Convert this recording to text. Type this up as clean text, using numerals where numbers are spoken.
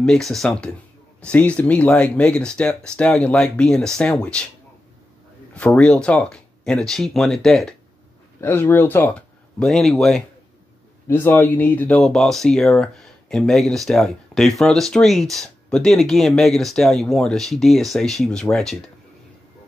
Mix or something. Seems to me like Megan Thee Stallion like being a sandwich. For real talk. And a cheap one at that. That's real talk. But anyway, this is all you need to know about Ciara and Megan Thee Stallion. They from the streets. But then again, Megan Thee Stallion warned her. She did say she was ratchet.